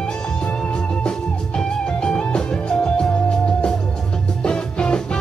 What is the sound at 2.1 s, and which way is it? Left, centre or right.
Music, left.